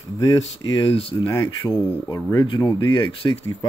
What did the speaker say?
This is an actual original DX65.